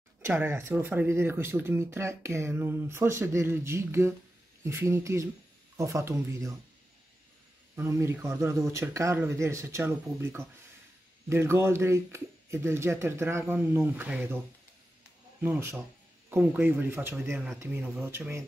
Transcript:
Ciao ragazzi, volevo farvi vedere questi ultimi tre che non, forse del Jig Infinities ho fatto un video, ma non mi ricordo, ora devo cercarlo, vedere se c'è, lo pubblico. Del Goldrake e del Jetter Dragon non credo, non lo so. Comunque io ve li faccio vedere un attimino velocemente.